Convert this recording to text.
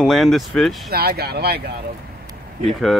Land this fish. Nah, I got him. I got him. Because.